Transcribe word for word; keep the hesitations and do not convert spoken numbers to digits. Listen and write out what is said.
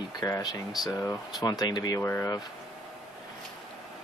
Keep crashing, so it's one thing to be aware of.